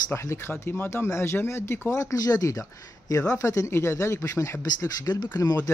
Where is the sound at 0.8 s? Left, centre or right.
Left.